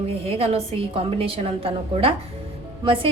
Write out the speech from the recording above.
ನಿಮಗೆ ಹೇಗೆ ಅನ್ನಿಸ್ತು ಈ ಕಾಂಬಿನೇಷನ್ ಅಂತಲೂ ಕೂಡ ಮೆಸೇಜ್.